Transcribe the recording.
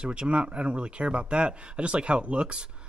Which I don't really care about that. I just like how it looks.